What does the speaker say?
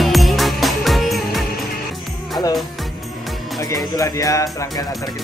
Halo. Oke, itulah dia serangkaian acara kita.